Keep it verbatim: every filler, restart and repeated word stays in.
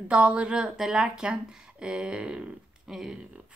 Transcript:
Dağları delerken e, e,